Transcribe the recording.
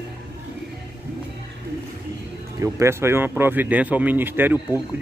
Eu peço aí uma providência ao Ministério Público.